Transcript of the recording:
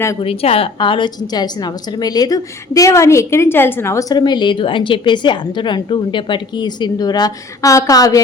గురించి ఆలోచించాల్సిన అవసరమే లేదు, దేవాన్ని ఎక్కిరించాల్సిన అవసరమే లేదు అని చెప్పేసి అందరూ అంటూ ఉండేపటికి సింధూర, కావ్య.